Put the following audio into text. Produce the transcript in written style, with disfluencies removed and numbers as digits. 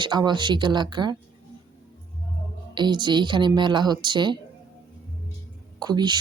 আবাসিক এলাকা। এই যে এখানে মেলা হচ্ছে, খুবই।